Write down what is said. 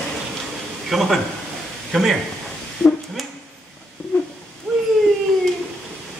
Come on. Come here. Come here. Whee!